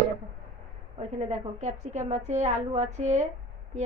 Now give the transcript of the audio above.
দেখো ওইখানে দেখো ক্যাপসিকাম আছে, আলু আছে।